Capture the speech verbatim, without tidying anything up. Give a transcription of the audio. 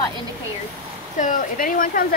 Indicators. So if anyone comes